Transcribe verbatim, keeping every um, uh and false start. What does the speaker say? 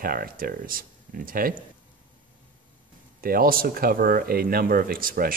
Characters. Okay? They also cover a number of expressions.